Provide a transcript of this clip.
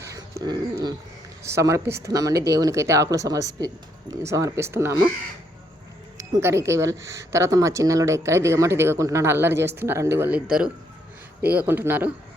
సమర్పిస్తున్నామండి. దేవునికైతే ఆకులు సమర్పిస్తున్నాము. ఇంకా తర్వాత మా చిన్నల్లుడు ఎక్కడ దిగమంటే దిగకుంటున్నాడు, అల్లరి చేస్తున్నారండి వాళ్ళిద్దరు, దిగకుంటున్నారు.